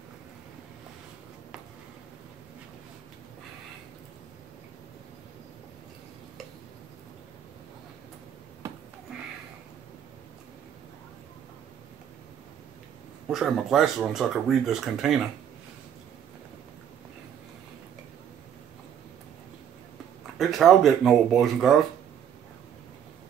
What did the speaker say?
Wish I had my glasses on so I could read this container. It's hell getting old, boys and girls.